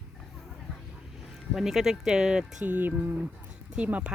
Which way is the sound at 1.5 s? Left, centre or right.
Centre.